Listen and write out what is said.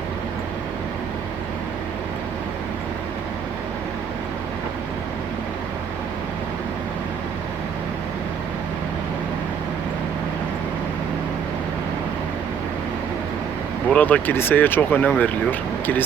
Burada kiliseye çok önem veriliyor. Kilise.